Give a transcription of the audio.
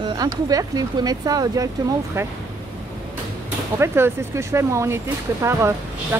Un couvercle et vous pouvez mettre ça directement au frais. En fait, c'est ce que je fais moi en été. Je prépare la